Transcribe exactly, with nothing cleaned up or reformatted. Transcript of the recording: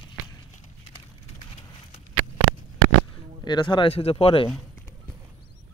এটা ছাড়া এসে যে পরে।